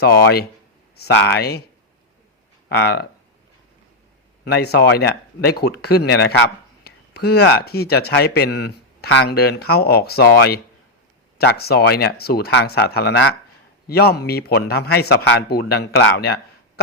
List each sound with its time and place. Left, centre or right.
0.0 s speech: left
2.6 s speech: left
4.4 s speech: left